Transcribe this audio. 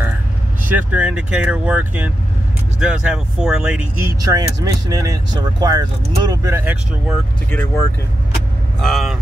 Shifter indicator working. This does have a 4Lady E transmission in it, so it requires a little bit of extra work to get it working.